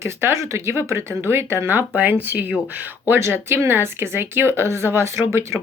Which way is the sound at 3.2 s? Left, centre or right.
Right.